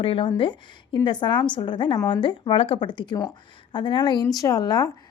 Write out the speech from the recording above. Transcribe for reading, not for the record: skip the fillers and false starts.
முறையில் வந்து இந்த சலாம் சொல்கிறத நம்ம வந்து வழக்கப்படுத்திக்குவோம். அதனால் இன்ஷா அல்லாஹ்.